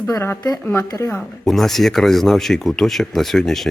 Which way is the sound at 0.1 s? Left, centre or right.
Left.